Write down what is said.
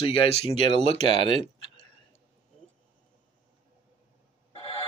So you guys can get a look at it.